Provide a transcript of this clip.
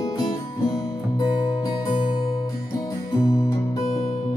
(no speech)